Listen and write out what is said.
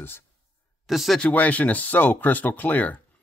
This situation is so crystal clear.